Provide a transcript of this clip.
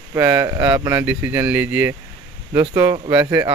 अपना डिसीजन लीजिए। दोस्तों वैसे।